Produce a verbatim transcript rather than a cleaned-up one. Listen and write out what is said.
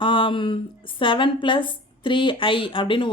Seven plus three I அப்படின்னு.